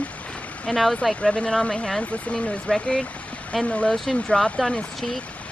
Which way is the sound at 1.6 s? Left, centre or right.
Left.